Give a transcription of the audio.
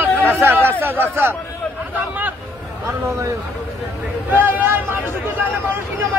যাচ্ছা, যাচ্ছা, যাচ্ছা।